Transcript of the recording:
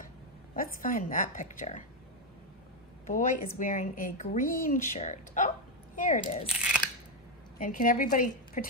Let's find that picture. Boy is wearing a green shirt. Oh, here it is. And can everybody pretend